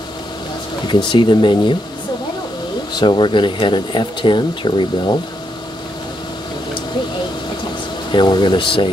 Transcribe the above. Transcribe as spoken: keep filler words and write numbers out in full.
You can see the menu. So why don't we So we're gonna hit an F ten to rebuild. Create a text And we're gonna say